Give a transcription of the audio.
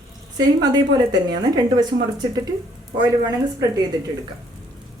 Same അതേപോലെ തന്നെയാണ്, രണ്ട് വശം മറിച്ചിട്ടിട്ട് ഓയിൽ വേണമെങ്കിൽ സ്പ്രെഡ് ചെയ്തിട്ട് എടുക്കാം.